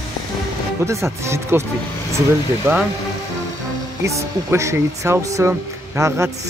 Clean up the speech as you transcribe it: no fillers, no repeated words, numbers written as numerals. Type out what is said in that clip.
როდესაც ჟიდკოსტი ძველდება, ის უკვე შეიცავს რაღაც.